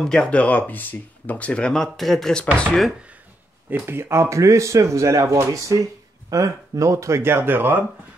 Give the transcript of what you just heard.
Garde-robe ici. Donc, c'est vraiment très, très spacieux. Et puis, en plus, vous allez avoir ici un autre garde-robe.